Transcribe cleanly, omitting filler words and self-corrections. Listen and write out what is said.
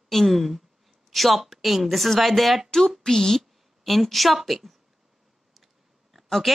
Ing. Chopping. This is why there are two P in chopping. Okay.